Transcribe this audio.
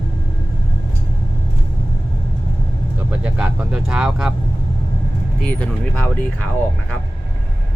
กับบรรยากาศตอนเช้าๆครับ ที่ถนนวิภาวดีขาออกนะครับ